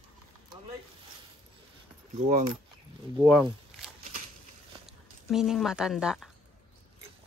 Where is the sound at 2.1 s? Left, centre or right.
Right.